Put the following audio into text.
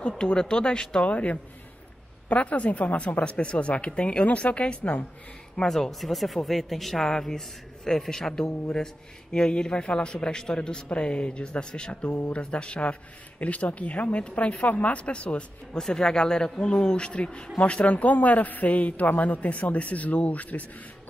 Cultura, toda a história, para trazer informação para as pessoas. Ó, aqui tem, eu não sei o que é isso não, mas ó, se você for ver, tem chaves, fechaduras, e aí ele vai falar sobre a história dos prédios, das fechaduras, da chave. Eles estão aqui realmente para informar as pessoas. Você vê a galera com lustre, mostrando como era feito a manutenção desses lustres.